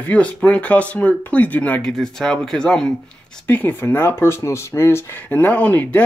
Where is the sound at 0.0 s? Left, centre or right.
Centre.